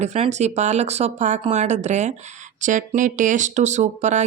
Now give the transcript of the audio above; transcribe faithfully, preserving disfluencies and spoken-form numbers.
Friends, ಈ ಪಾಲಕ್ ಸೊಪ್ಪು ಹಾಕಿ ಮಾಡಿದ್ರೆ ಚಟ್ನಿ ಟೇಸ್ಟು ಸೂಪರಾಗಿ.